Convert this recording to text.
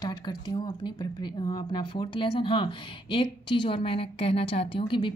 Start करती हूँ अपना फोर्थ लेसन। हाँ, एक चीज़ और मैंने कहना चाहती हूँ कि।